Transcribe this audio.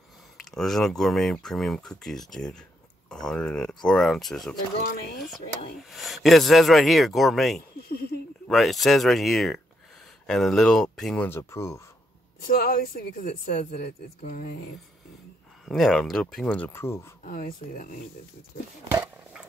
Original gourmet premium cookies, dude. 104 ounces of They're gourmets, really? Yes, it says right here, gourmet. Right, it says right here. And the little penguins approve. So obviously because it says that it's gourmet. Yeah, little penguins approve. Obviously that means it's gourmet.